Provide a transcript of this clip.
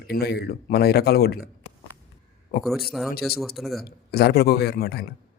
ఎన్నో ఏళ్ళు మన ఇరకాల ఒడ్డున. ఒకరోజు స్నానం చేస్తూ వస్తుండగా జారిపడిపోయారన్నమాట ఆయన.